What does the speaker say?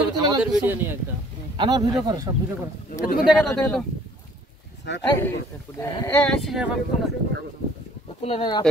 আমাদের ভিডিও নিয়ে একটা। আনোয়ার ভিডিও করো, সব ভিডিও করো। তুমি দেখা দাও, দেখা দাও। এই।